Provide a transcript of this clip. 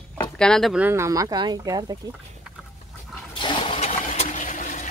Ganas de poner una hamaca y quedarte aquí.